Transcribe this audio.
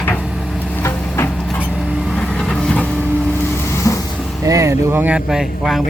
เอ้ดูเขางัดไปวาง